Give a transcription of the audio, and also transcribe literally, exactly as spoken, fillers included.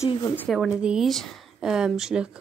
Do you want to get one of these? Um, just look.